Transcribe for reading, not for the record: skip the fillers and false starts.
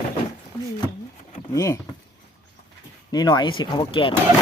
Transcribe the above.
นี่ นี่หน่อยสิเขาบ่แก่ดอก